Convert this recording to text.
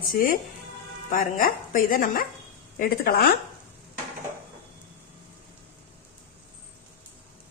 பாருங்க, இப்போ இதை நம்ம எடுத்துக்கலாம்.